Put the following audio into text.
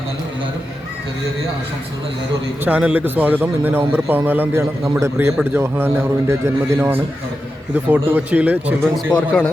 എല്ലാവരും ചെറിയ ചെറിയ ആശംസകൾ എല്ലാവരും അറിയിക്കും. ചാനലിലേക്ക് സ്വാഗതം. ഇന്ന് നവംബർ 14-ാം തീയതിയാണ്. നമ്മുടെ പ്രിയപ്പെട്ട ജവഹർലാൽ നെഹ്റുവിന്റെ ജന്മദിനമാണ്. ഇത് ഫോർട്ട് കൊച്ചിയിലെ ചിൽഡ്രൻസ് പാർക്കാണ്.